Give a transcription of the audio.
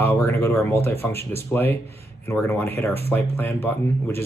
We're gonna go to our multifunction display, and we're gonna wanna hit our flight plan button, which is